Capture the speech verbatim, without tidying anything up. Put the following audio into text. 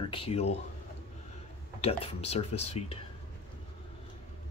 Keel depth from surface feet.